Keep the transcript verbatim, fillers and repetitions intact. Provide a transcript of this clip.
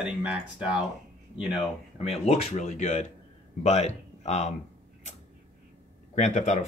Maxed out, you know, I mean, it looks really good, but um, Grand Theft Auto